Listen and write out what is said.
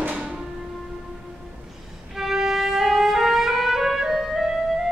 (no speech)